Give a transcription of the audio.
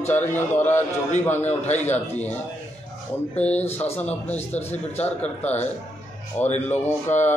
कर्मचारियों द्वारा जो भी मांगें उठाई जाती हैं उन पे शासन अपने स्तर से विचार करता है और इन लोगों का।